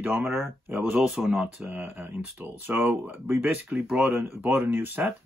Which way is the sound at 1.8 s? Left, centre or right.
Right.